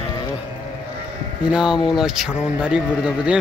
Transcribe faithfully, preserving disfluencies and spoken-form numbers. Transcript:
Ина ҳам ола чарондарӣ бурда будем.